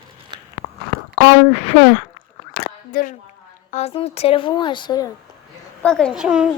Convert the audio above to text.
Ayşe. Durun. Ağzımda telefon var, söylüyorum. Bakın şimdi.